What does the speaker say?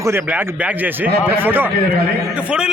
కొద్దిగా బ్యాక్ చేసి ఫోటో.